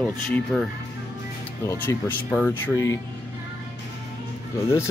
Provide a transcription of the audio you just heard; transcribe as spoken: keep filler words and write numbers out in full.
A little cheaper, a little cheaper spur tree. So this